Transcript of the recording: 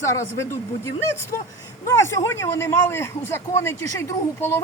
Зараз ведуть будівництво. Ну а сьогодні вони мали узаконити ще й другу половину.